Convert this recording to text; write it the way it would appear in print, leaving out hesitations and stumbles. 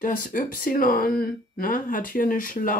Das Y, ne, hat hier eine Schlaufe.